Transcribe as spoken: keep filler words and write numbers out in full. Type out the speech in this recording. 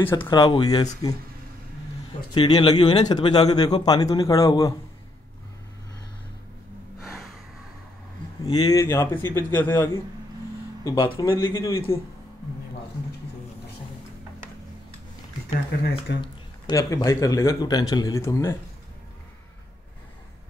छत खराब हुई है इसकी, सीढ़ियाँ लगी हुई ना छत पे, जाके देखो पानी तो नहीं खड़ा हुआ। ये यहाँ पे सीपेज कैसे आ गई? कोई बाथरूम में लीकेज हुई थी? नहीं, बाथरूम कुछ भी अंदर से। क्या करना है इसका? अरे आपके भाई कर लेगा, क्यों टेंशन ले ली तुमने?